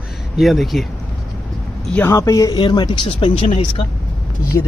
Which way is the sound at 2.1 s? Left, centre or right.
Left.